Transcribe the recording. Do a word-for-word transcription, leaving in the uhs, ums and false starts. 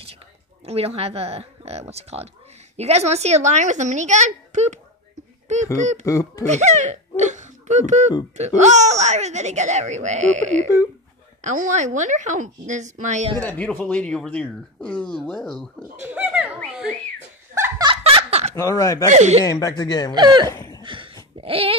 We don't have a, uh, what's it called? You guys want to see a lion with a minigun? Poop. Poop, poop, poop, poop. Poop, poop, poop. Oh, lion with minigun everywhere. Poop, poop. I wonder how this my uh... Look at that beautiful lady over there. Oh, whoa. All right, back to the game, back to the game. And